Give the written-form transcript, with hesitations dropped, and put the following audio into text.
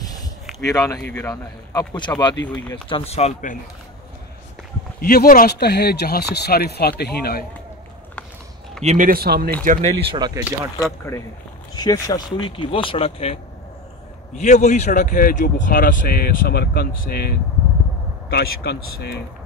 वीराना ही वीराना है। अब कुछ आबादी हुई है चंद साल पहले। ये वो रास्ता है जहाँ से सारे फातिहीन आए। ये मेरे सामने जर्नैली सड़क है जहाँ ट्रक खड़े हैं। शेर शाह सूरी की वो सड़क है। ये वही सड़क है जो बुखारा से, समरकंद से, ताशकंद से,